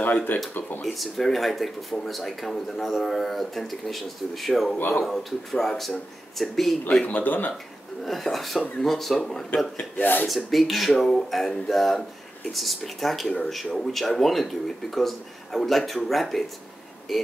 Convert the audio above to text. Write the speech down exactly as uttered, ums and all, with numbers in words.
High-tech performance. It's a very high-tech performance. I come with another ten technicians to the show. Wow. You know, two trucks, and it's a big, Like big... Madonna. Not so much, but yeah, it's a big show, and um, it's a spectacular show, which I want to do it because I would like to wrap it.